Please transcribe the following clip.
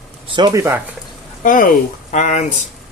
So I'll be back. Oh, and